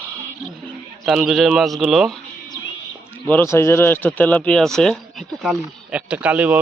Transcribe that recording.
তানভীরের মাছগুলো বড় সাইজেরও একটা তেলাপিয়া আছে, একটা কালি। একটা কালী।